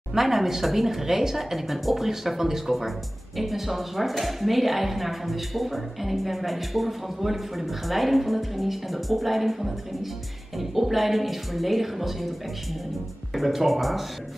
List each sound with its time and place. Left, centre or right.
0.1 s speech: centre